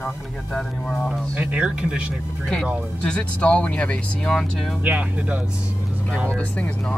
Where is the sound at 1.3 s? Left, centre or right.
Centre.